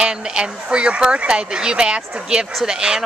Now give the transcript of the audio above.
And for your birthday that you've asked to give to the animals.